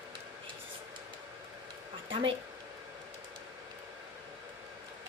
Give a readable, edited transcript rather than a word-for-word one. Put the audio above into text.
Jesus. Ah, damn it.